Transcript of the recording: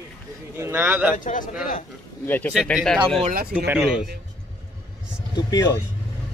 Y nada. Le echó 70 bolas y no Estúpidos. Estúpidos.